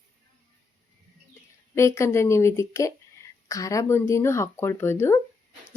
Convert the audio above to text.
ಬೇಕಂದರೆ ನೀವು ಇದಕ್ಕೆ ಖಾರ ಬೂಂದಿನೂ ಹಾಕ್ಕೊಳ್ಬೋದು.